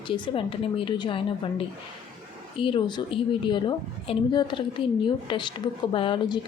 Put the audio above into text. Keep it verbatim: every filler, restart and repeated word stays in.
చేసి వెంటనే మీరు జాయిన్ అవ్వండి. ఈరోజు ఈ వీడియోలో ఎనిమిదవ తరగతి new text book biology.